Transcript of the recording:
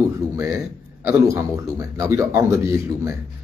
လှူမယ်၊ အဲ့ဒါလိုဟာမျိုးလှူမယ်။ နောက်ပြီးတော့ အောင်သပြေလှူမယ်။